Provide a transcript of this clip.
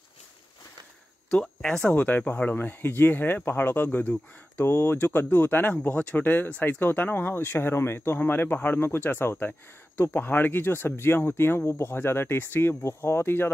तो ऐसा होता है पहाड़ों में। ये है पहाड़ों का कद्दू। तो जो कद्दू होता है ना, बहुत छोटे साइज़ का होता है ना वहाँ शहरों में, तो हमारे पहाड़ में कुछ ऐसा होता है। तो पहाड़ की जो सब्जियाँ होती हैं वो बहुत ज़्यादा टेस्टी, बहुत ही ज़्यादा।